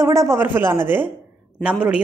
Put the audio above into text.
விட பவர்ஃபுல்லானது நம்மளுடைய.